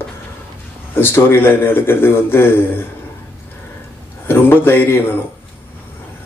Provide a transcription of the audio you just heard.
Story line எடுக்கிறது வந்து ரொம்ப தைரியம் வேணும்.